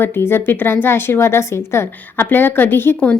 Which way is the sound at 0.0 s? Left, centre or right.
Left.